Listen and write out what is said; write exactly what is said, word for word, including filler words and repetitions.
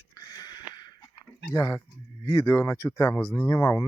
Я відео на цю тему знімав.